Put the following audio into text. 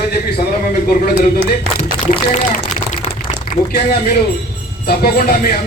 చెప్పి ఈ సందర్భంగా మీకు కోరుకోవడం జరుగుతుంది. ముఖ్యంగా మీరు తప్పకుండా మీ.